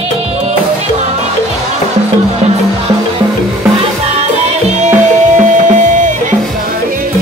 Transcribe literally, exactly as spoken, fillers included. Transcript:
(no speech)